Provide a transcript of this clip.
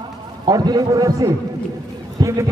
और Dilippur FC team.